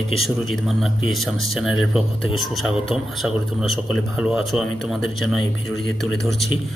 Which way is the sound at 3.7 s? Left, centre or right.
Centre.